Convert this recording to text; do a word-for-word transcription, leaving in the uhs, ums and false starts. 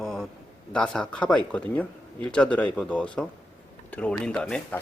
어, 나사 카바 있거든요. 일자 드라이버 넣어서 들어 올린 다음에.